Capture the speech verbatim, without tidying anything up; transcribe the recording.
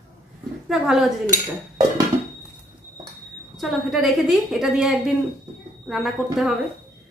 যাক, ভালো হচ্ছে জিনিসটা। চলো এটা রেখে দিই, এটা দিয়ে একদিন রান্না করতে হবে।